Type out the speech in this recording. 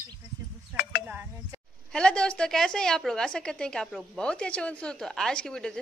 कैसे गुस्सा दिला रहे हैं। हेलो दोस्तों, कैसे हैं आप लोग? आशा करते हैं कि आप लोग बहुत ही अच्छे होंगे। तो आज की वीडियो।